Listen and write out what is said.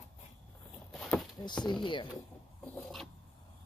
Let's see here.